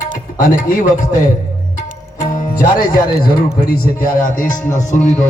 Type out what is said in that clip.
અને એ વખતે જ્યારે જ્યારે જરૂર પડી છે ત્યારે આ દેશના સુરવીરો.